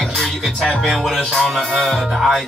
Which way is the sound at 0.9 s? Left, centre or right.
Centre.